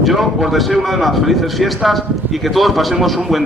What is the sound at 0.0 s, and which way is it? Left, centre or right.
A man's voice, centre.